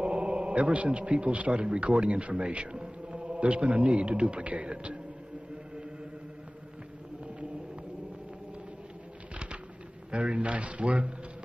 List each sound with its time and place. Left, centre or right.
0.0 s a man's voice: right
10.1 s a man's voice: right